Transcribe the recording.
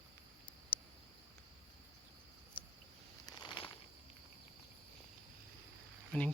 มันยัง